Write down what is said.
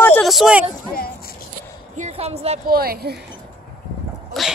To the swing. Here comes that boy.